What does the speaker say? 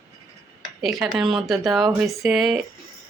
এখানের মধ্যে দেওয়া হয়েছে।